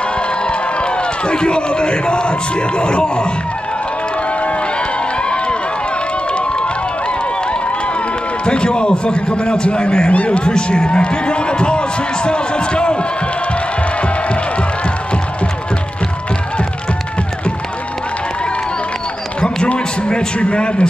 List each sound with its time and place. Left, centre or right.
0.5 s crowd: left
2.8 s a man's voice: left
8.5 s a man's voice: left
10.1 s speech: left
10.4 s a man's voice: left
20.3 s a man's voice: left